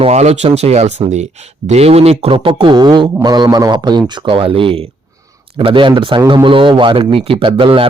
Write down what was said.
ఆలోచన చేయాల్సింది దేవుని కృపకు మనల్ని మనం అప్పగించుకోవాలి. ఇక్కడ అదే అంటే సంఘములో వారికి పెద్దలను.